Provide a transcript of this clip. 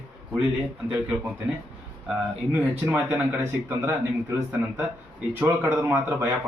ಉಳಿಲಿ ಅಂತೇಳಿ ಕೇಳ್ಕೊತೀನಿ. ಇನ್ನೂ ಹೆಚ್ಚಿನ ಮಾಹಿತಿ ನನ್ನ ಕಡೆ ಸಿಕ್ತಂದ್ರೆ ನಿಮ್ಗೆ ತಿಳಿಸ್ತೇನಂತ. ಈ ಚೋಳ ಕಡಿದ್ರೆ ಮಾತ್ರ ಭಯ.